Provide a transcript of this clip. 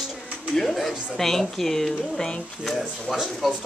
Yeah. Thank you. Thank you. Yes, so watch the post.